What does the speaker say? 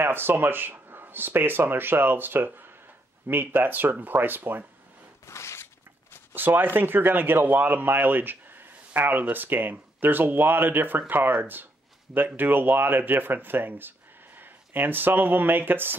Have so much space on their shelves to meet that certain price point. So I think you're going to get a lot of mileage out of this game. There's a lot of different cards that do a lot of different things. And some of them make it